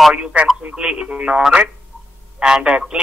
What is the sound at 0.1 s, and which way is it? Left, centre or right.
Speech, centre.